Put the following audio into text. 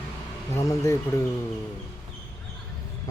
చాలామంది ఇప్పుడు.